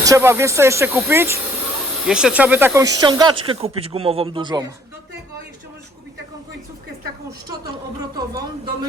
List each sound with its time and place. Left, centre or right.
0.0 s speech: centre